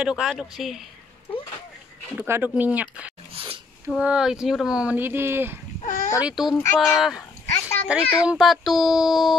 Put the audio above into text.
Aduk-aduk sih. Aduk-aduk minyak. Wah, itunya udah mau mendidih. Tadi tumpah. Tadi tumpah tuh.